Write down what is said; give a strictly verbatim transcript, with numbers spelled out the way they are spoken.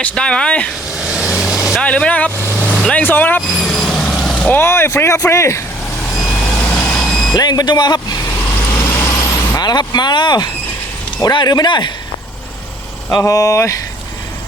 ได้ไหม ได้หรือไม่ได้ครับเร่งส่งนะครับ โอ้ยฟรีครับฟรี เร่งเป็นจังหวะครับ มาแล้วครับมาแล้ว โอ้ได้หรือไม่ได้ โอ้โห。